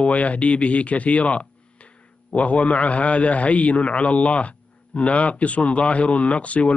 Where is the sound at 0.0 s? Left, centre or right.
Left.